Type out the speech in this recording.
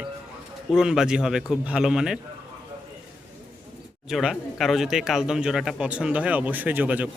উড়নবাজি হবে, খুব ভালো মানের জোড়া। কারো যদি এই কালদম জোড়াটা পছন্দ হয় অবশ্যই যোগাযোগ।